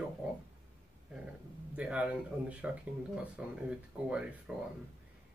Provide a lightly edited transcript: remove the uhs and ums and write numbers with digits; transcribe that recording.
Ja, det är en undersökning då som utgår ifrån